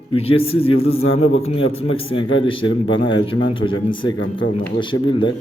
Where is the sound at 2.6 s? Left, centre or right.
Left.